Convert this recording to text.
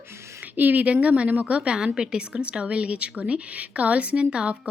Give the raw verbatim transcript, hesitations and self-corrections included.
ఈ విధంగా మనం ఒక ప్యాన్ పెట్టేసుకొని స్టవ్ వెలిగించుకొని కావాల్సినంత హాఫ్.